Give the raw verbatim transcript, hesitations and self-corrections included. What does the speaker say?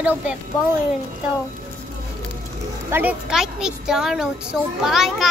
Little bit boring though. But it's like McDonald's, so bye guys.